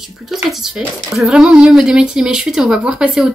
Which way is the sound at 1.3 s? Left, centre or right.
Centre.